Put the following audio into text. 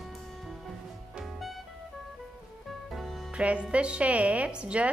Trace the shapes just